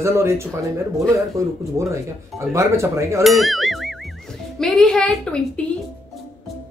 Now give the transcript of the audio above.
वजन और एज छुपाने में। यार बोलो यार, कोई कुछ बोल रहा है क्या? अखबार में छप रहा है क्या? अरे मेरी है 20।